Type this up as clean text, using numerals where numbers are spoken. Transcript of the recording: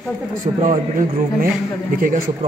सुप्रा orbital groove में दिखेगा। सुप्रा।